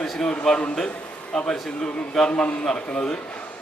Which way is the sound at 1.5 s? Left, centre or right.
Centre.